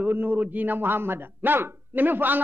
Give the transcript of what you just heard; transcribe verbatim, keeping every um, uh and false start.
Nuru dina Muhammada. Naam. Nin min fɔ an.